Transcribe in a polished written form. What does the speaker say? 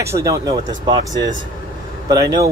Actually don't know what this box is, but I know